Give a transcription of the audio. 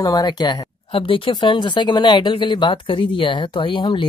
हमारा क्या है। अब देखिए फ्रेंड्स, जैसा कि मैंने आइडल के लिए बात कर ही दिया है, तो आइए हम।